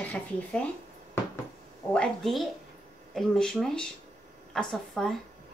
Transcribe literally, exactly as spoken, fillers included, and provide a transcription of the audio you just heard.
خفيفة، وأبدي المشمش أصفه.